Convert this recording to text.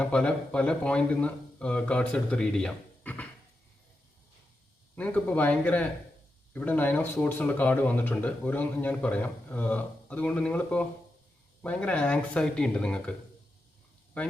പല പല പോയിന്റിൽ നിന്ന് കാർഡ്സ് എടുത്ത് റീഡ് ചെയ്യാം. നിങ്ങൾക്കിപ്പോൾ ഭയങ്കര, ഇവിടെ nine of swords ഉള്ള കാർഡ് വന്നിട്ടുണ്ട്. ഓരോന്ന് ഞാൻ പറയാം. അതുകൊണ്ട് നിങ്ങളിപ്പോൾ ഭയങ്കര ആങ്സൈറ്റി ഉണ്ട് നിങ്ങൾക്ക്.